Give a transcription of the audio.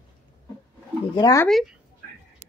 Y grave.